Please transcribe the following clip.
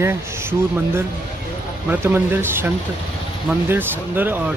है शूर मंदिर, मृत मंदिर, संत मंदिर, सुंदर और।